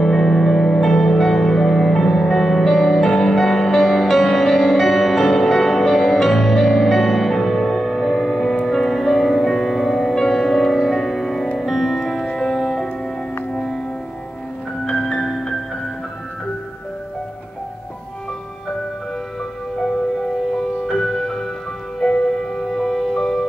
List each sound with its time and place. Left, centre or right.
0.0 s music: centre
14.9 s music: centre
19.8 s music: centre